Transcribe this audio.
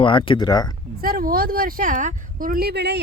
ಹಾಕಿದ್ರಾ? Sir, ಹೋದ ವರ್ಷ ಹುರುಳಿ ಬೆಳೆ.